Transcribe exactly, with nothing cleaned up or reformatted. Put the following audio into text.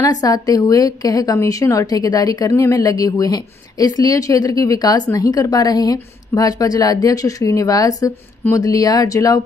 साधते हुए कह कमीशन और ठेकेदारी करने में लगे हुए हैं, इसलिए क्षेत्र की विकास नहीं कर पा रहे हैं। भाजपा जिलाध्यक्ष श्रीनिवास मुदलियार, जिला।